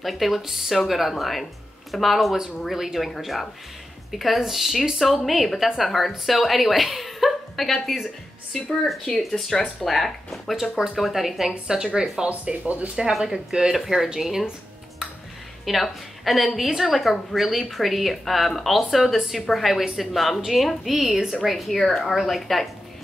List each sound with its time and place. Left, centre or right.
0.0 s a woman's voice: centre
9.2 s a woman's voice: centre
12.3 s speech: right
13.2 s speech: centre
15.6 s a woman's voice: centre
21.5 s a woman's voice: centre